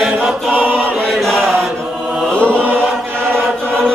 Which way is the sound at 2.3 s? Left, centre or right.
Centre.